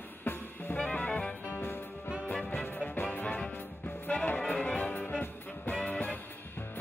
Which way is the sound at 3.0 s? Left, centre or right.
Left.